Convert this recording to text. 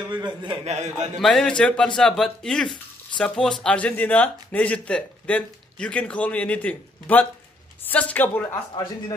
My name is Chevit Pansa, but if suppose Argentina नहीं जीतते, then you can call me anything. But सच का बोल, आज Argentina.